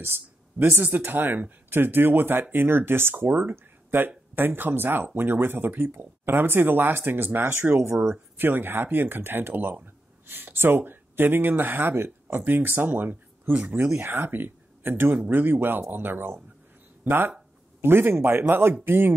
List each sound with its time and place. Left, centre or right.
0.0 s speech: right
3.3 s speech: right
3.5 s a sound: right
4.4 s speech: right
7.7 s speech: right
8.4 s speech: right